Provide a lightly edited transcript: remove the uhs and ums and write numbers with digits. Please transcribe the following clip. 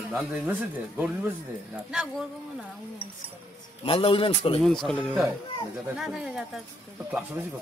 মালদা ইউনিভার্সিটিতে, গৌড় ইউনিভার্সিটিতে? না, গৌড়বঙ্গ না, women's college. Malda women's college. Women's college. না, থাকে যাতায়াত করি। ক্লাস বেশি।